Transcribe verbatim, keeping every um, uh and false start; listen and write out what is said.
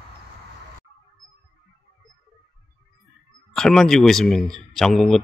칼만 쥐고 있으면 장군.